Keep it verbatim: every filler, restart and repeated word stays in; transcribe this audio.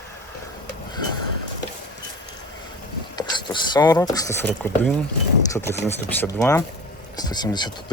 Так, сто сорок, сто сорок один, сто тридцять один, сто п'ятдесят два, сто сімдесят один.